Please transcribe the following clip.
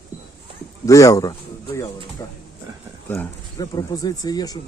До Явора. До Явора, так. Так. Вже пропозиція є, щоб